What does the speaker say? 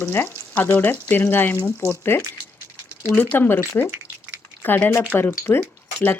அதோட பெருங்காயமும் போட்டு உளுத்தம்பருப்பு, கடலைப்பருப்பு.